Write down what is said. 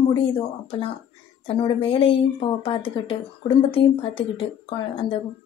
முடியுதோ அப்போல்லாம் தன்னோட வேலையையும் பார்த்துக்கிட்டு குடும்பத்தையும் பார்த்துக்கிட்டு அந்த.